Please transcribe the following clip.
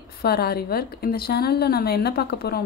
for Aari work. இந்த சேனலில் நம்ம என்ன பார்க்க போகிறோம்?